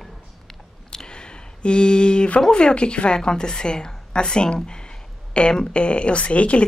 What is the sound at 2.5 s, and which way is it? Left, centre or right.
A woman's voice, left.